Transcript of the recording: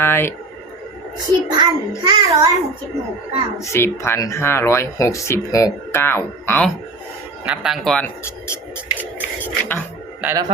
10,566 ก้าว 10,566 ก้าว เอานับตังค์ก่อน เอาได้แล้วครับ